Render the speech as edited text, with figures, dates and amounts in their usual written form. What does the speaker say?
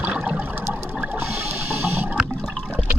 (no speech)